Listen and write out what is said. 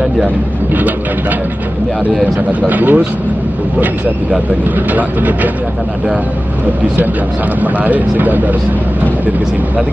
Yang di luar UMKM. Ini area yang sangat bagus untuk bisa didatangi. Kelak kemudian ini akan ada desain yang sangat menarik sehingga Anda harus hadir ke sini. Nanti.